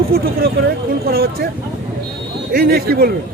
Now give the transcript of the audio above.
টুকরো টুকরো করে খুন করা হচ্ছে, এই নিয়ে কি বলবেন?